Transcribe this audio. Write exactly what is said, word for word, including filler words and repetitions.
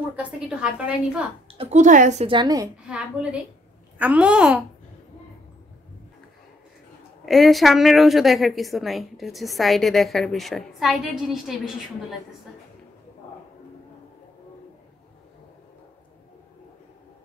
ওর কাছ থেকে একটু হাত বাড়ায় নিবা। কোথায় আছে জানে? হ্যাঁ, আমি বলে দেই। আম্মু, এর সামনের অংশ দেখার কিছু নাই, এটা হচ্ছে সাইডে দেখার বিষয়। সাইডের জিনিসটাই বেশি সুন্দর লাগতেছে।